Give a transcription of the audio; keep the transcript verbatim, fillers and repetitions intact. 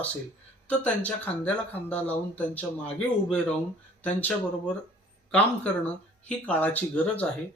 असेल तर त्यांच्या खांद्याला खांदा लावून, त्यांच्या मागे उभे राहून त्यांच्याबरोबर काम करणं ही काळाची गरज आहे.